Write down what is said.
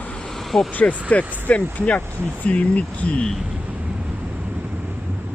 Poprzez te wstępniaki, filmiki.